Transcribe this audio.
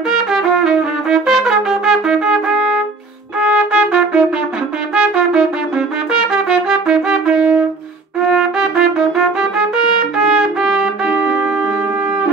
(no speech)